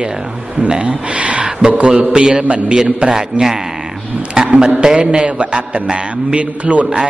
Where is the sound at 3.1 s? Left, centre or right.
Centre.